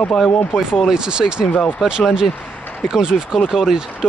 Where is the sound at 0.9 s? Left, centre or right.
Centre.